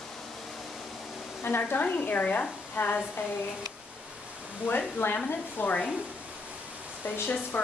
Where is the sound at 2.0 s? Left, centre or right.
Left.